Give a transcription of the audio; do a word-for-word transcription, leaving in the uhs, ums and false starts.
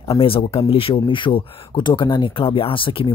Ameweza kukamilisha uhamisho kutoka ndani ya klabu ya ASEC.